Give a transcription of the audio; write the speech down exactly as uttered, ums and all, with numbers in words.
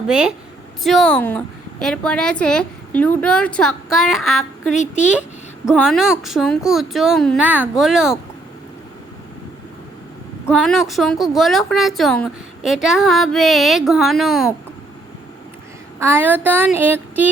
হবে চোঙ। এরপরে আছে লুডোর ছক্কার আকৃতি ঘনক, শঙ্কু, চোঙ না গোলক? ঘনক, শঙ্কু, গোলক না চোঙ? এটা হবে ঘনক। আয়তন একটি।